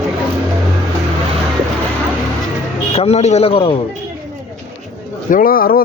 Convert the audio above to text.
கண்ணாடி விலை குறவு. எவ்வளோ? 60.